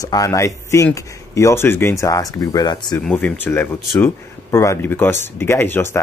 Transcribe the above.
And I think he also is going to ask Big Brother to move him to level 2, probably because the guy is just